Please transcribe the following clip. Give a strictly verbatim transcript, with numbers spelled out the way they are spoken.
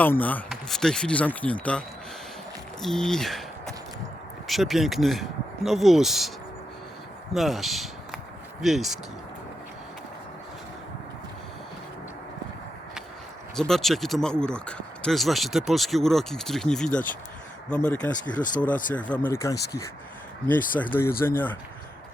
Sauna, w tej chwili zamknięta, i przepiękny no wóz nasz, wiejski. Zobaczcie, jaki to ma urok. To jest właśnie te polskie uroki, których nie widać w amerykańskich restauracjach, w amerykańskich miejscach do jedzenia.